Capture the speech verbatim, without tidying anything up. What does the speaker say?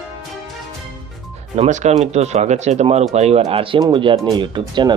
નમસ્કાર મિત્રો, સ્વાગત છે તમારું ફરીવાર આરસીએમ ગુજરાતની યુટ્યુબ ચેનલ.